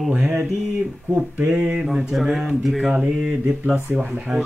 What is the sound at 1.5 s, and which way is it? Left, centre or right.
Speech, right.